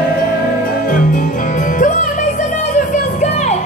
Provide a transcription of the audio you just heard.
Come on, make some noise, it feels good.